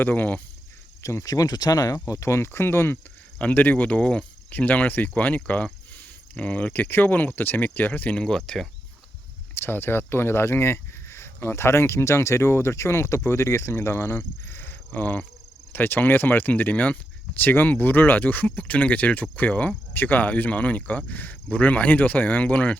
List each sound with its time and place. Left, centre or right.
0.0 s speech: left
1.0 s speech: left
3.3 s speech: left
8.1 s speech: centre
9.6 s speech: left
19.9 s speech: left